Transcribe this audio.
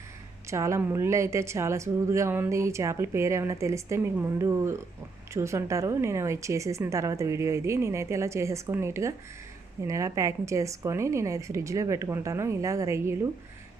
చాలా ముళ్ళు అయితే చాలా సూదిగా ఉంది. ఈ చేపల పేరు ఏమైనా తెలిస్తే మీకు ముందు చూసుంటారు. నేను చేసేసిన తర్వాత వీడియో ఇది. నేనైతే ఇలా చేసేసుకొని నీట్గా నేను ఎలా ప్యాకింగ్ చేసుకొని నేనైతే ఫ్రిడ్జ్లో పెట్టుకుంటాను. ఇలాగ రొయ్యలు.